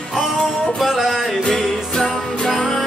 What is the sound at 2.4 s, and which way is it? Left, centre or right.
Music, centre.